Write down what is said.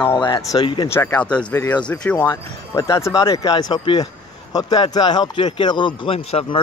All that. So you can check out those videos if you want. But that's about it, guys. Hope that helped you get a little glimpse of